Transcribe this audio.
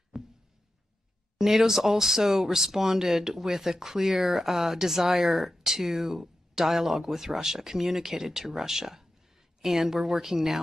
NATO's also responded with a clear desire to dialogue with Russia, communicated to Russia, and we're working now.